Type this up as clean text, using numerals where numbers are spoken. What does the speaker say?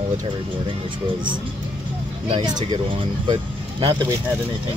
Military boarding, which was nice to get on, but not that we had anything.